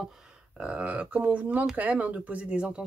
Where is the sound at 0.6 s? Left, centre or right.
Right.